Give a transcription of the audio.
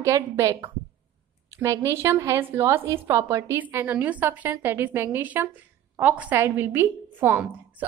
Get back. Magnesium has lost its properties and a new substance, that is magnesium oxide, will be formed. So